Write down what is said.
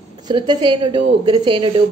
శృతసేనుడు, ఉగ్రసేనుడు,